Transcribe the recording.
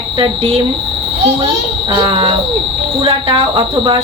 একটা ডিম ফুল পুরাটা অথবা